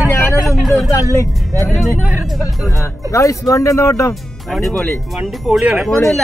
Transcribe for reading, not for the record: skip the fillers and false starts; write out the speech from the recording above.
ഞാനൊരു തള്ളി. ഗൈസ്, വണ്ടി എന്താ ഓട്ടം? വണ്ടി പൊളി, വണ്ടി പൊളിയാണ്.